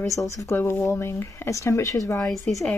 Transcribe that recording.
Result of global warming. As temperatures rise, these